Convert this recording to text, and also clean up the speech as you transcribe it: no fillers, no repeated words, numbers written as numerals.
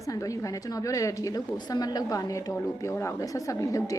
ဆံတော့ယူခိုင်းတယ်ကျွန်တော်ပြောတဲ့ဒီအလုပ်ကိုဆက်မလုပ်ပါနဲ့တော့လို့ပြောတာကိုလည်းဆက်ဆက်ပြီးလုပ်တယ်။